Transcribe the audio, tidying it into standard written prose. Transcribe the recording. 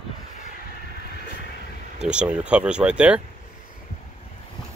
There's some of your covers right there.